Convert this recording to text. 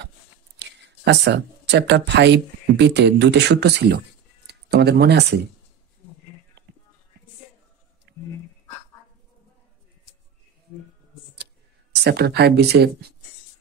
আচ্ছা, চ্যাপ্টার 5 বিতে দুইটা সূত্র ছিল, তোমাদের মনে আছে? চ্যাপ্টার 5 বিতে।